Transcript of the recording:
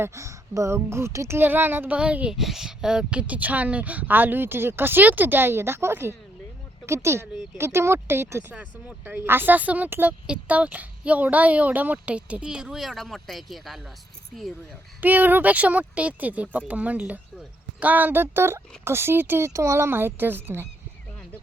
घुटीतल्या रानात बघा की किती छान आलू येते ते. कशी येते ते आई, दाखवा की. लय मोठं किती मोठं आलू येते. किती मोठं येते ते. असं असं मोठा येते. असं असं मतलब इतका एवढा एवढा मोठं येते ते. पेरू एवढा मोठा एक एक आलू असतो, पेरू एवढा. पेरूपेक्षा मोठं येते ते, पप्पा म्हणलं. होय. कांदा तर कसं येते ते तुम्हाला माहितच नाही. कांदा.